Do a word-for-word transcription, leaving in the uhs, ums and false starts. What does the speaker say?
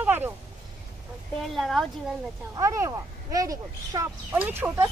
गा रहे हो? पेड़ लगाओ जीवन बचाओ। अरे वाह, वेरी गुड। और ये छोटा।